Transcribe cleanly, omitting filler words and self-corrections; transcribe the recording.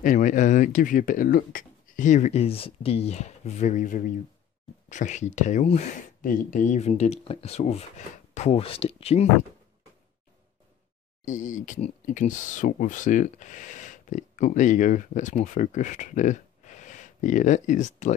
Anyway, give you a better look. Here is the very, very trashy tail. They even did like a sort of poor stitching. You can sort of see it. But, oh, there you go. That's more focused there. But yeah, that is like